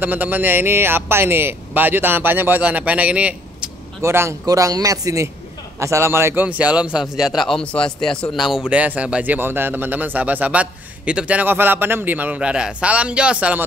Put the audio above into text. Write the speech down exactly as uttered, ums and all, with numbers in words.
Teman-teman ya, ini apa ini? Baju tangan panjang, baju celana pendek ini kurang kurang match ini. Assalamualaikum, shalom, salam sejahtera, Om Swastiastu, Namo Buddhaya, salam bajim, Om teman-teman, sahabat-sahabat YouTube channel Kovel delapan enam di mana berada. Salam jos, salam.